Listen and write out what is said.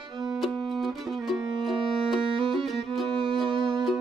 (no speech)